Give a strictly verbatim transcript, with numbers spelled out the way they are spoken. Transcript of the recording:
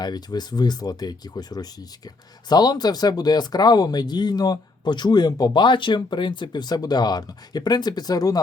Навіть вислати якихось російських. Загалом це все буде яскраво, медійно, почуємо, побачимо, в принципі, все буде гарно. І, в принципі, це руна.